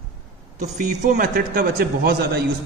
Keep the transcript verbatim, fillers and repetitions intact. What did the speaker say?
तो FIFO method का बच्चे बहुत ज़्यादा यूज।